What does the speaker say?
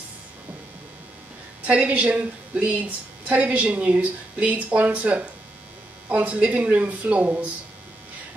Television news bleeds onto living room floors.